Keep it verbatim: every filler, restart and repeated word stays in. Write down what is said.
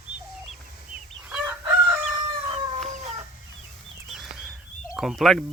Комплект.